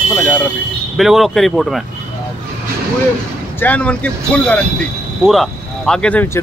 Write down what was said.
55,000 रुपये। बिल्कुल okay report में। पूरे चैन वन की फुल गारंटी। पूरा आगे से पीछे।